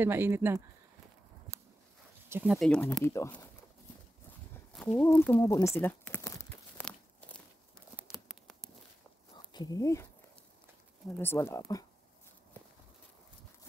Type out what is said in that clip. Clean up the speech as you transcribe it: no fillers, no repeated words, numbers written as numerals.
Mainit na. Check natin yung ano dito. Kung tumubo na sila. Okay. Halos wala pa.